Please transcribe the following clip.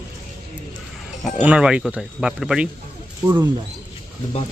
ওনার বাড়ি কোথায়? বাপের বাড়ি? অরুণ রায়।